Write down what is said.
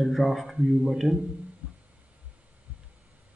The draft view button.